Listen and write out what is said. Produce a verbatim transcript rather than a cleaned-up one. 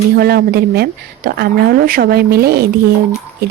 হলো আমাদের ম্যাম। তো আমরা হলো সবাই মিলে এদিকে।